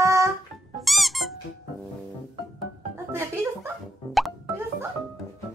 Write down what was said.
따뚜야 삐졌어? 삐졌어?